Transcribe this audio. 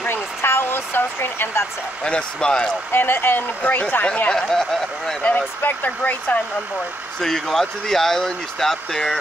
Bring is towels, sunscreen, and that's it. And a smile. And great time, yeah. And Right on. expect a great time on board. So you go out to the island, you stop there.